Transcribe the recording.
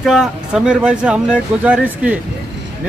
का समीर भाई से हमने गुजारिश की।